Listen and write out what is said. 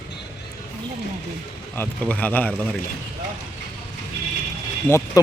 അതൊക്കെ അതായിരുന്നറിയില്ല മൊത്തം.